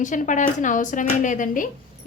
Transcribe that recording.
Tension పడాల్సిన అవసరమే లేదండి.